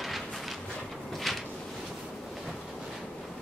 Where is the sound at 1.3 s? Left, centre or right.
Centre.